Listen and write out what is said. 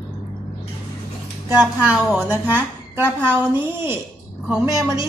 กระเพรานะคะ กระเพรานี้ของแม่มะลิ